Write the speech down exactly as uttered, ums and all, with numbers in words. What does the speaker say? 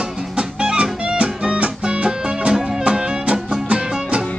(no speech)